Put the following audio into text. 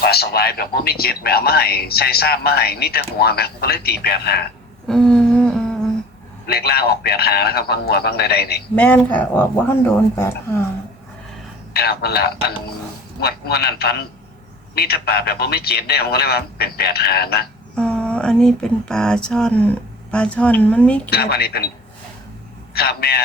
ปลาสวายแบบว่ามีเกล็ดแหมเอามาให้ใส่ซ้ำมาให้มีแต่หัวแหมผมก็เลยตี85 อืมอืมอืม เลขล่างออก85นะครับบางหัวบางใดๆนี่ แม่นค่ะ ออกว่าหันโดน85 ครับนั่นละอันงวดนั้นฝันมีแต่ปลาแบบว่าไม่เจ็ดได้ผมก็เลยว่ามันเป็น85นะ อ๋อ อันนี้เป็นปลาช่อน ปลาช่อนมันมีเกล็ด ครับอันนี้เป็น ครับแม่